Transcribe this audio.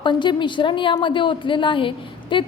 आपण जे मिश्रण यामध्ये ओतलेलं आहे ते.